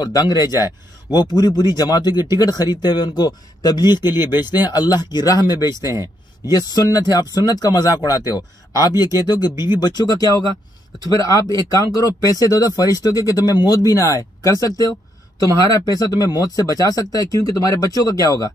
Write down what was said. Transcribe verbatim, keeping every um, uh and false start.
और दंग रह जाए। वो पूरी पूरी जमातों की टिकट खरीदते हुए उनको तबलीग के लिए बेचते हैं, अल्लाह की राह में बेचते हैं। ये सुन्नत है, आप सुन्नत का मजाक उड़ाते हो। आप ये कहते हो कि बीवी बच्चों का क्या होगा, तो फिर आप एक काम करो, पैसे दो दो फरिश्तों के कि तुम्हें मौत भी ना आए। कर सकते हो? तुम्हारा पैसा तुम्हें मौत से बचा सकता है, क्योंकि तुम्हारे बच्चों का क्या होगा?